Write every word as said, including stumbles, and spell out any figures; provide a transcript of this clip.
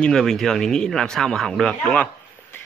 Như người bình thường thì nghĩ làm sao mà hỏng được, đúng không?